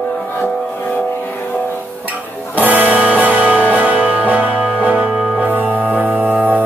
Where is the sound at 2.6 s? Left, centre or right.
Right.